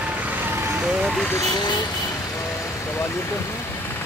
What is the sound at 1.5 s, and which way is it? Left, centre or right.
Speech, left.